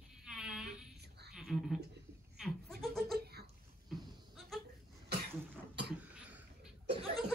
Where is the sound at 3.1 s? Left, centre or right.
Right.